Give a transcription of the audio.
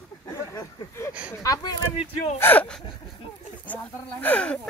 Apik le video. Banter lagi.